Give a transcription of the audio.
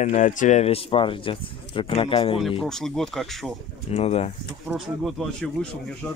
От тебя весь пар идет. Только на камеру не прошлый год как шел. Ну да. Прошлый год вообще вышел, мне жарко.